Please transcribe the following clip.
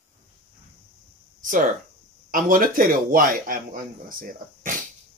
Sir, I'm going to tell you why I'm going to say that.